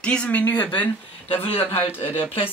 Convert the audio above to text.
Diesem Menü hier bin, da würde dann halt der